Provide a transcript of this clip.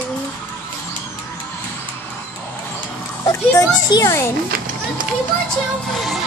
Look, they're cheering. People are cheering for.